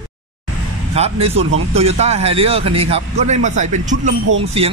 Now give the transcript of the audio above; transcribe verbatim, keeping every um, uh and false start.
ครับในส่วนของ Toyota Harrier คันนี้ครับ ก็ได้มาใส่เป็นชุดลำโพงเสียง